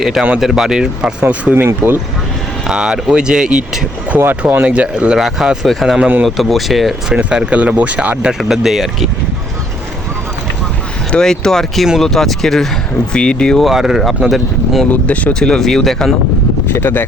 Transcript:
এটা আমাদের বাড়ির personal swimming pool. আর ওই যে ইট খোয়া ঠোয়া অনেক রাখা আছে, ওইখানে আমরা মূলত বসে ফ্রেন্ড সার্কেলরা বসে আড্ডা টাড্ডা দেই আর কি। তো এই তো আর কি মূলত আজকের ভিডিও। আর আপনাদের মূল উদ্দেশ্য ছিল ভিউ দেখানো, সেটা।